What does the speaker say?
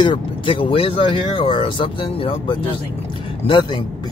Either take a whiz out here or something, you know, but nothing. Nothing.